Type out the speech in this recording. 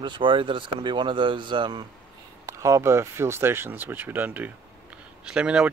I'm just worried that it's going to be one of those harbour fuel stations, which we don't do. Just let me know what